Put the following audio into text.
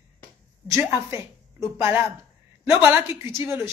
Dieu a fait le palabre. Le voilà qui cultive le